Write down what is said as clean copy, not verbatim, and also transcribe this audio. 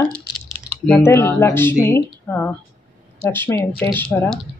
ಮತ್ತು ಲಕ್ಷ್ಮೀ ವೆಂಕಟೇಶ್ವರ.